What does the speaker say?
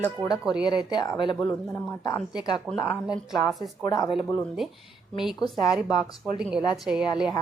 కూడా కొరియర్ అయితే అవైలబుల్ ఉందన్నమాట. అంతేకాకుండా ఆన్లైన్ క్లాసెస్ కూడా అవైలబుల్ ఉంది. మీకు శారీ బాక్స్ ఫోల్డింగ్ ఎలా చేయాలి,